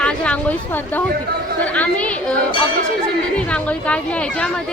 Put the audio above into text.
आज रांगोळी स्पर्धा होती, तर आम्ही ऑपरेशन सिंदूर ही रांगोळी काढली आहे, ज्यामध्ये.